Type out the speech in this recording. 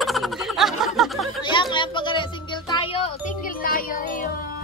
Kaya pag single tayo, single tayo.